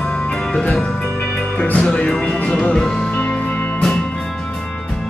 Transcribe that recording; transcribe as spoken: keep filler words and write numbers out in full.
Peut-être que nous serions heureux.